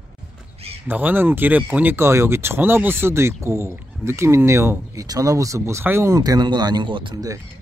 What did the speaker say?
나가는 길에 보니까 여기 전화부스도 있고 느낌 있네요. 이 전화부스 뭐 사용되는 건 아닌 것 같은데.